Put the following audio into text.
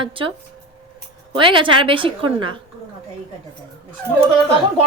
হয়ে গেছে, আর বেশিক্ষণ না। তখন।